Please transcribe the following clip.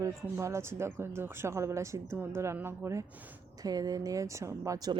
খুব ভালো আছে। দেখো, সকালবেলা সিদ্ধ মধ্যে রান্না করে খেয়ে দিয়ে নিয়ে বা চলে।